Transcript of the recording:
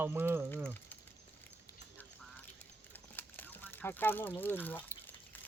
9 มื้อ เออ พัก 9 มื้อ มื้ออื่นวะ